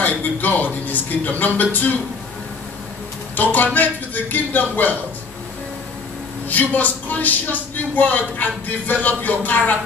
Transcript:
With God in His kingdom. Number two, to connect with the kingdom wealth, you must consciously work and develop your character.